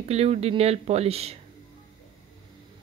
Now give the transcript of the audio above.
Include the nail polish.